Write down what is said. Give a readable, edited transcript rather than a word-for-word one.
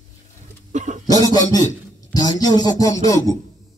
Nikwambie, tangia ulivyokuwa mdogo.